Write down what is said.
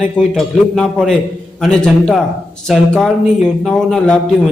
કોઈ તકલીફ ના પડે અને જનતા સરકારની યોજનાઓના લાભથી.